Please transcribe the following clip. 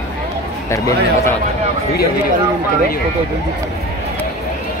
તાર બેનને બતાવો. Video video video. Photo જલ્દી.